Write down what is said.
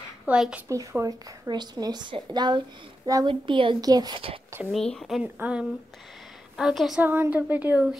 likes before Christmas. That would be a gift to me. And I guess I'll end the video.